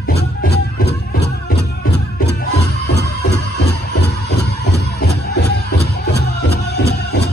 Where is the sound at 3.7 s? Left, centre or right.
Left.